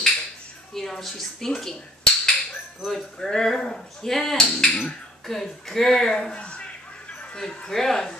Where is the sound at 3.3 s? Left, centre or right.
Centre.